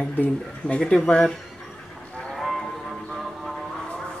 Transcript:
The negative wire.